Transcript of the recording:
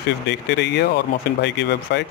देखते रहिए और मोहसिन भाई की वेबसाइट।